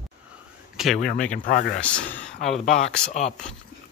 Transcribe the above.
Okay, we are making progress. Out of the box, up.